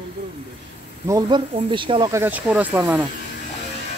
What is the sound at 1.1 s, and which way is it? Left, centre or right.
Speech, centre.